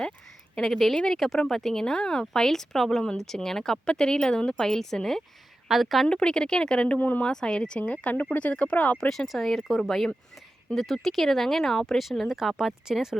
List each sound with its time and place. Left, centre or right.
0.5 s speech: centre
5.6 s speech: centre
6.1 s speech: centre
9.0 s speech: centre